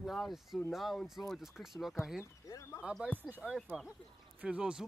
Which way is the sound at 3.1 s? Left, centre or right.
Right.